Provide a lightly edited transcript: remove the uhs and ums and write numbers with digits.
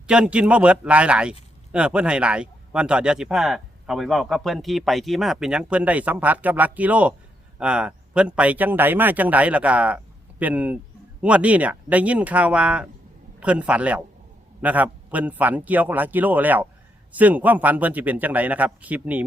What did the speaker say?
จนกินบ่เบิดหลายๆเพิ่นให้หลายวันถอดเดี๋ยวสิพาเข้าไปเว้ากับเพิ่นที่ไปที่มาเป็นหยังเพิ่นได้สัมผัสกับหลักกิโล เพิ่นไปจังใดมาจังใดแล้วก็เป็นงวดนี้เนี่ยได้ยินข่าวว่าเพิ่นฝันแล้ว นะครับ เพิ่นฝันเกี่ยวกับหลักกิโลแล้ว ซึ่งความฝันเพิ่นสิเป็นจังไดนะครับ คลิปนี้